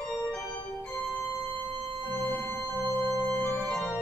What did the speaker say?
(no speech)